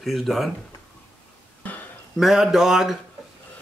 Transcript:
He's done. Mad Dog.